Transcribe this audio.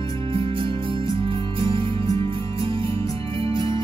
(no speech)